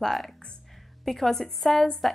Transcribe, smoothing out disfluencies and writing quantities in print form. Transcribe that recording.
Because it says that